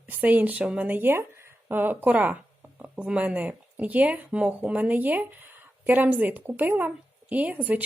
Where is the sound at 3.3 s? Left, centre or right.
Right.